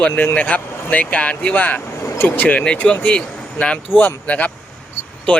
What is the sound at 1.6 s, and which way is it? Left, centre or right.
Speech, left.